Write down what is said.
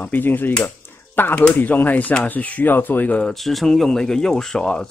毕竟是一个大合体状态下是需要做一个支撑用的一个右手啊。